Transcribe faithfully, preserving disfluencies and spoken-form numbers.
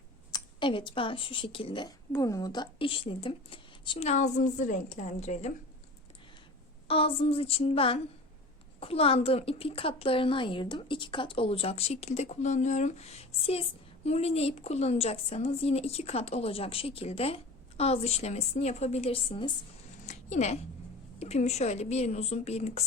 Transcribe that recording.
Evet, ben şu şekilde burnumu da işledim. Şimdi ağzımızı renklendirelim. Ağzımız için ben kullandığım ipi katlarına ayırdım. İki kat olacak şekilde kullanıyorum. Siz muline ip kullanacaksanız yine iki kat olacak şekilde ağız işlemesini yapabilirsiniz. Yine ipimi şöyle birini uzun birini kısa.